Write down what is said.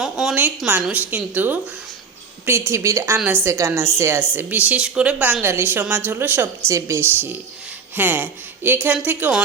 অনেক মানুষ কিন্তু পৃথিবীর আনাচে কানাচে আছে, বিশেষ করে বাঙালি সমাজ হলো সবচেয়ে বেশি। হ্যাঁ, এখান থেকে।